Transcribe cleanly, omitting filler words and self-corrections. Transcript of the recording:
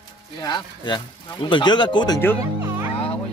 Vậy hả? Dạ. Cũng tuần trước á, cuối tuần trước á.